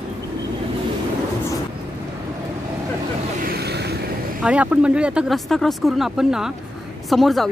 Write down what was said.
आणि आपण मंडळी आता रस्ता क्रॉस करून आपण ना समोर जाऊया.